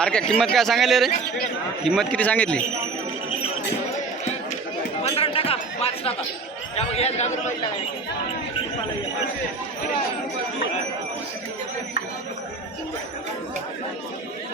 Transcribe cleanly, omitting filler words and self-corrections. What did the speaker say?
अरे काय किंमत काय सांगायली रे? किंमत किती सांगितली? 15 टाका, 5 टाका.